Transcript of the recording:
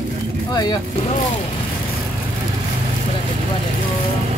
Oh iyo. Kilo. Berat kedua dia tu.